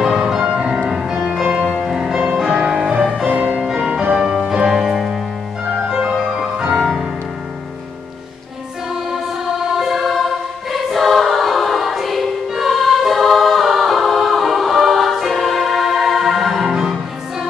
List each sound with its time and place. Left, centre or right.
0.0 s music: centre; by 3.6 s right
3.6 s music: centre
6.3 s music: centre
9.1 s music: centre
10.7 s choir: centre
16.6 s music: centre